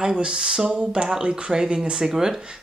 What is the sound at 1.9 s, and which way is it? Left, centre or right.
Speech, centre.